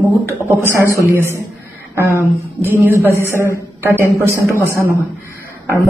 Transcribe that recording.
বহুত অপপ্ৰচাৰ চলি আছে। যি নিউজ বাজিছে তাৰ 10%ো সঁচা নহয়। আৰু।